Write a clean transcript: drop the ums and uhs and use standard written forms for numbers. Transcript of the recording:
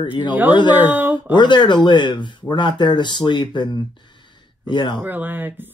You know, we're there to live. We're not there to sleep and, you know, relax.